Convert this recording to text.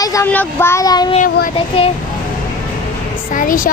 हम लोग बाहर आए हुए हैं, वो देखे सारी।